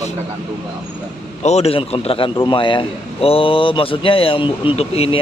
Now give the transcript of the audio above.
Kontrakan rumah, Mbak. Oh, dengan kontrakan rumah ya. Iya. Oh, maksudnya yang untuk ini.